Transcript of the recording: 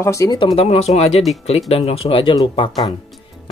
Host ini teman-teman langsung aja diklik dan langsung aja lupakan.